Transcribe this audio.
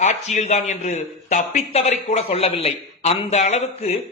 ஆட்சியில்தான் என்று தப்பித்தவரை கூட சொல்லவில்லை. அந்த அளவுக்கு.